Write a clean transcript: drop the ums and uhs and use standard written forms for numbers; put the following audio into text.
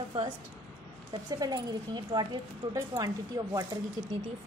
First सबसे पहले हम लिखेंगे total quantity of water की कितनी थी।